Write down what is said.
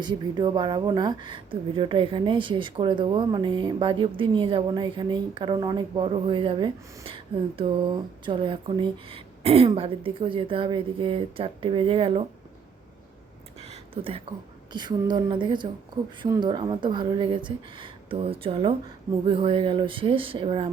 বেশি ভিডিও বাড়াবো না, তো ভিডিওটা এখানেই শেষ করে দেবো, মানে বাড়ি অবধি নিয়ে যাব না এখানেই, কারণ অনেক বড় হয়ে যাবে। তো চলো এখনই বাড়ির দিকেও যেতে হবে, এদিকে 4টে বেজে গেল। তো দেখো কি সুন্দর না, দেখেছো? খুব সুন্দর, আমার তো ভালো লেগেছে। তো চলো মুভি হয়ে গেল শেষ, এবার।